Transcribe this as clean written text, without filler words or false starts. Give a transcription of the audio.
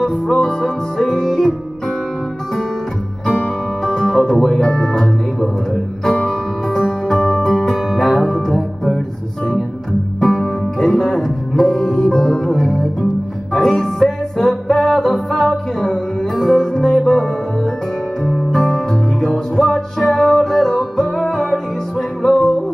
Frozen sea, all the way up in my neighborhood. Now the blackbird is a singing in my neighborhood. He says about the falcon in this neighborhood. He goes, watch out, little birdie, swing low.